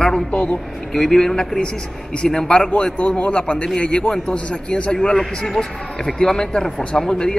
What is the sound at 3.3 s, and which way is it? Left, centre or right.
A man's voice, left.